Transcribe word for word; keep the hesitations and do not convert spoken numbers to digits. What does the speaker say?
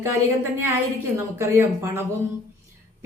താൽക്കാലികം തന്നെ ആയിരിക്കും. നമുക്കറിയാം, പണവും.